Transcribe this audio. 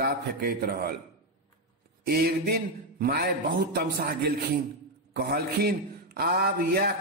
फेकैत रहल। एक दिन माय बहुत तमसा गेलखिन, कहलखिन आब इएह।